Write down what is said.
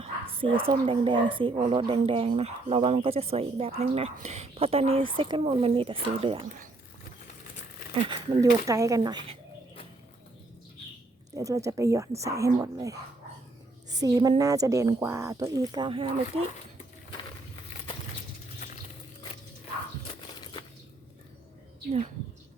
สีส้มแดงๆ สีโอรสแดงๆนะ เราว่ามันก็จะสวยอีกแบบนึงนะ เพราะตอนนี้ Second Moon มันมีแต่สีเหลือง อ่ะ มันอยู่ไกลกันหน่อย เดี๋ยวเราจะไปหย่อนใส่ให้หมดเลย สีมันน่าจะเด่นกว่าตัว E95 เมื่อกี้ นะ